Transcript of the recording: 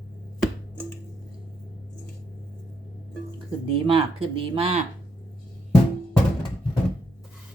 ขึ้นดีมาก ขึ้นดีมาก